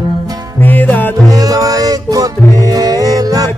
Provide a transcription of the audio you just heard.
Vida nueva encontré en la